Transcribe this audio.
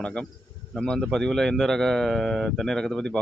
வணக்கம். நம்ம அந்த பதிவில் எந்த ரக தென்னை ரகத்தை பற்றி.